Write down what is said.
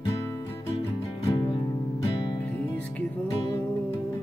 Please give up.